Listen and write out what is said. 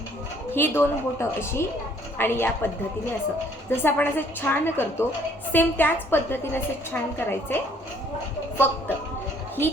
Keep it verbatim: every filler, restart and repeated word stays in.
ही दोन बोटं अशी आणि या पद्धतीने असं जसं आपण असं छान करतो सेम त्याच पद्धतीने असं छान करायचे. फक्त ही.